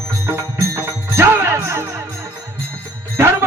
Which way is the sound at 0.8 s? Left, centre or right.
Right.